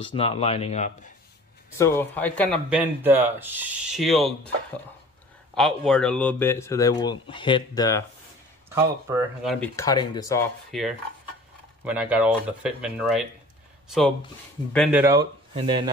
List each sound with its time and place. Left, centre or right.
0.0 s speech: centre
1.8 s speech: centre
5.5 s speech: centre
8.6 s speech: centre
11.8 s speech: centre